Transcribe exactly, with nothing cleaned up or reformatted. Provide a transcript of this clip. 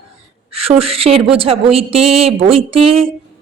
শস্যের বোঝা বইতে বইতে।